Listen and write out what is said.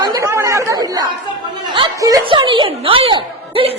வந்துட்டு போனதால தான் இல்ல. கிழிச்சா நீ என் நாய.